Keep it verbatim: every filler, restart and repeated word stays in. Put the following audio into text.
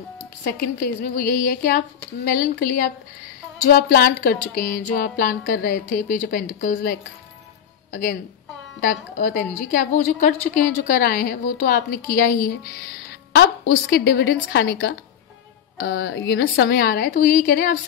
Second phase में वो यही है कि आप मेलनकली आप जो आप प्लांट कर चुके हैं, जो आप प्लांट कर रहे थे, Page of Pentacles, like again dark earth energy, कि आप वो जो कर चुके हैं, जो कर आए हैं, वो तो आपने किया ही है। अब उसके डिविडेंड्स खाने का you know समय आ रहा है। तो वो यही कह रहे हैं आप।